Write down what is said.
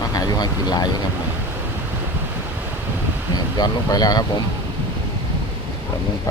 มาหาอยู่หากินหลายอยู่ครับนี่ ครับย้อนลงไปแล้วครับผม ย้อนลงไป